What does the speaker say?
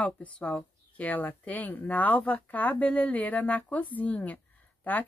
Pessoal, que ela tem na Alva Cabeleireira na cozinha, tá?